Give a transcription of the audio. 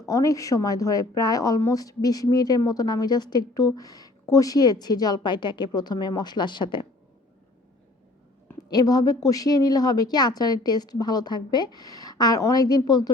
অনেক সময় ধরে প্রায় অলমোস্ট 20 মিনিটের মতন আমি জাস্ট একটু কষিয়েছি জলপাইটাকে প্রথমে মশলার সাথে। এভাবে কষিয়ে নিলে হবে কি আচারের টেস্ট ভালো থাকবে আর অনেক দিন পর্যন্ত।